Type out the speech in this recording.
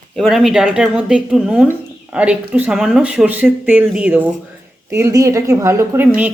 এবার আমি ডালটার মধ্যে একটু নুন আর একটু সামান্য সর্ষের তেল দিয়ে দেবো। তেল দিয়ে এটাকে ভালো করে।